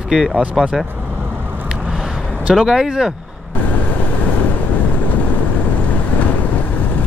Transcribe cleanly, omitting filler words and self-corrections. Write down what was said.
के आसपास है। चलो गाइज।